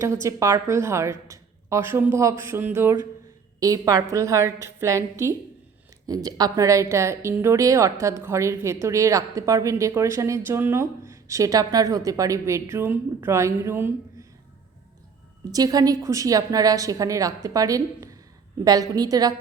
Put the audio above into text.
এটা হচ্ছে purple heart. অসম্ভব সুন্দর এই পার্পল হার্ট প্ল্যান্টটি। আপনারা এটা ইনডোরে অর্থাৎ ঘরের ভেতরে রাখতে পারবেন ডেকোরেশনের জন্য। সেটা আপনার হতে পারে bedroom, drawing room, যেখানে খুশি আপনারা সেখানে রাখতে পারেন, ব্যালকনিতে রাখতে।